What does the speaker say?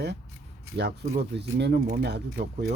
약술로 드시면 몸에 아주 좋고요.